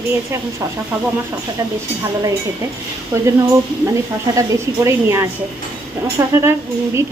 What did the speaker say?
দিয়েছে, এখন শশা খাবো। আমার শশাটা বেশি ভালো লাগে খেতে, ওই জন্য ও মানে শশাটা বেশি করেই নিয়ে আসে। আমার শশাটা বিট।